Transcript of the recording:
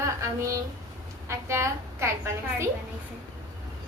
আমি একটা কার্ড বানাইছি। বানাইছে।